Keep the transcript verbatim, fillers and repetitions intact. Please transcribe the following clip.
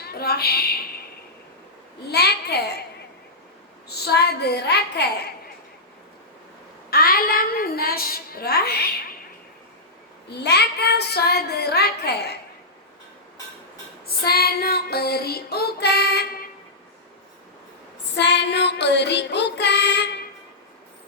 ரஹ் லக சத்ரக. அலம் நஷ்ரஹ் லக சத்ரக. சனுக்ரிஉக சனுக்ரிஉக.